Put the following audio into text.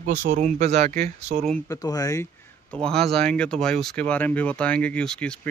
आपको शोरूम पे जाके, शोरूम पे तो है ही, तो वहाँ जाएंगे तो भाई उसके बारे में भी बताएंगे कि उसकी स्पीड।